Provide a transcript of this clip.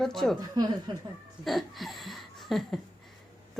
হচ্ছ?